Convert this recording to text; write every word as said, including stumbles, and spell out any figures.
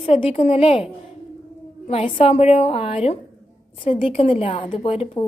ശ്രദ്ധിക്കുന്നു അല്ലേ? വയസ്സാകുമ്പോഴോ ആരും ശ്രദ്ധിക്കുന്നില്ല. അതുപോലെ.